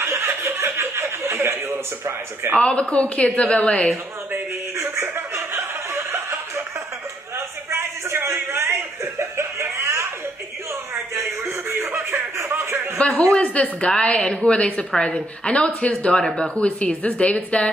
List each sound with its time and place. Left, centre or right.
0.0 s chuckle: right
2.5 s a woman's voice: centre
4.7 s chuckle: right
7.3 s a sound: right
11.1 s a sound: right
13.3 s a woman's voice: centre